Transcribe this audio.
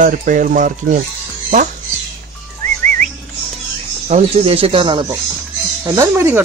ഒരു പേൾ മാർക്കിങ്ങും. വാ, അവനിച്ചിരി ദേഷ്യക്കാരനാണ് ഇപ്പം. എല്ലാവരും വരും.